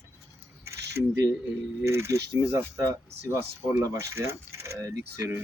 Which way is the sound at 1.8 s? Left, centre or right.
Right.